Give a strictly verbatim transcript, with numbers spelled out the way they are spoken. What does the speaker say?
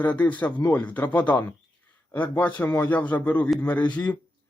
Зарядився в ноль, в драбадан. Як бачимо, я вже беру від мережі.